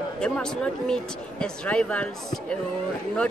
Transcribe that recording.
They must not meet as rivals or not.